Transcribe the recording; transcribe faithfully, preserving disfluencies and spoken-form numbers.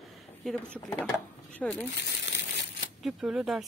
yedi buçuk lira. Şöyle güpürlü ders.